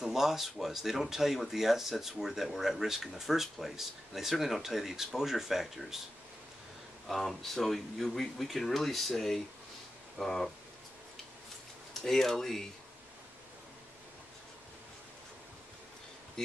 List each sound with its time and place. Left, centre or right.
0.0 s speech: centre
7.1 s speech: centre
11.9 s speech: centre
16.4 s speech: centre